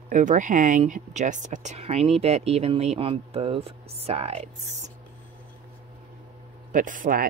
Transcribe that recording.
Overhang just a tiny bit evenly on both sides, but flat.